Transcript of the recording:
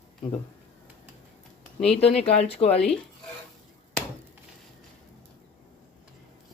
ఇంకో నెయ్యితోనే కాల్చుకోవాలి.